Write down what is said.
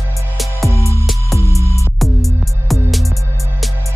(no speech)